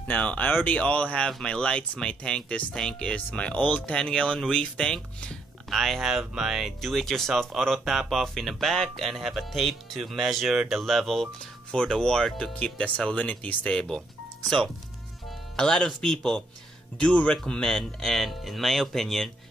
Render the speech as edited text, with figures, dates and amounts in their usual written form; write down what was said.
Now, I already all have my lights, my tank. This tank is my old 10-gallon reef tank. I have my do-it-yourself auto tap off in the back, and I have a tape to measure the level for the water to keep the salinity stable. So, a lot of people do recommend, and in my opinion,